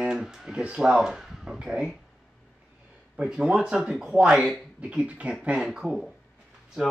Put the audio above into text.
And it gets louder, okay? But if you want something quiet to keep the fan cool. So.